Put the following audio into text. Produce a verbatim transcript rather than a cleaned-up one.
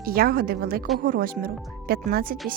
Ягоди великого розміру п'ятнадцять.